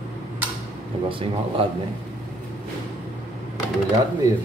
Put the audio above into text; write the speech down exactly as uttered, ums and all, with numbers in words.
O negócio é enrolado, né? Embrulhado mesmo.